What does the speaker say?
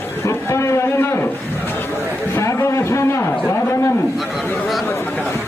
ఉప్పల్ రవీందర్, శాఖ లక్ష్మమ్మ వాదనం.